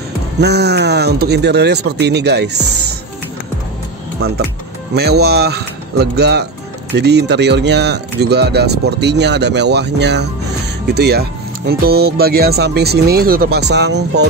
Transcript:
Nah, untuk interiornya seperti ini guys. Mantap, mewah, lega. Jadi interiornya juga ada sportinya, ada mewahnya gitu ya. Untuk bagian samping sini sudah terpasang power.